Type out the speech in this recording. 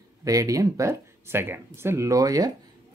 Radian per second. It's a lower.